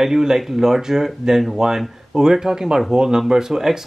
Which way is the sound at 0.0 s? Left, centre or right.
Centre.